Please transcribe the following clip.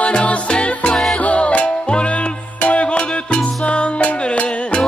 Conoce el fuego. Por el fuego de tu sangre.